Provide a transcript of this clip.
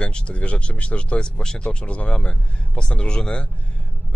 Te dwie rzeczy. Myślę, że to jest właśnie to, o czym rozmawiamy. Postęp drużyny.